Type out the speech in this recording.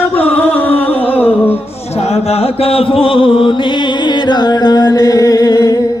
সাদা কাফনের আড়ালে।